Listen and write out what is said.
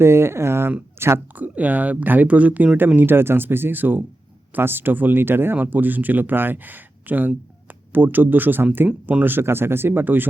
ঢাবি প্রযুক্তি ইউনিটে আমি নিটারে চান্স পেয়েছি। So first of all নিটারে আমার পজিশন ছিল প্রায় 1400 সামথিং, 1500 কাছাকাছি। বাট ওই সময়।